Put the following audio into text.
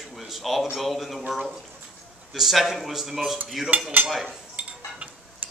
Was all the gold in the world. The second was the most beautiful wife.